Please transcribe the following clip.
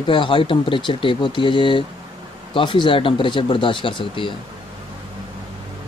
High temperature tape होती है, ये काफ़ी ज़्यादा टेम्परेचर बर्दाश्त कर सकती है।